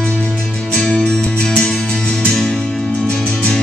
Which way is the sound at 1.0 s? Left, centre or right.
Centre.